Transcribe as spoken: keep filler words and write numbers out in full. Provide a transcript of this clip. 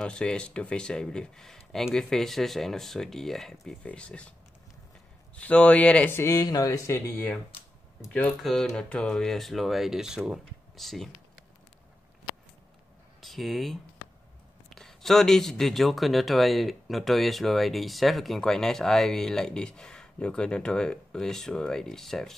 Also has two faces, I believe. Angry faces and also the uh, happy faces. So yeah, that's it. Now let's see the uh, Joker Notorious Lowrider. So let's see. Okay. So this is the Joker Notorious, Notorious Lowrider itself, looking quite nice. I really like this Joker Notorious Lowrider itself.